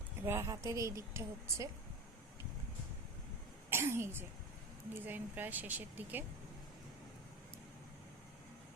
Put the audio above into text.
এবার হাতের এই দিকটা হচ্ছে, এই যে ডিজাইন প্রায় শেষের দিকে।